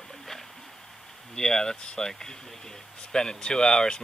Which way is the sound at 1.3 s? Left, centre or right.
Left.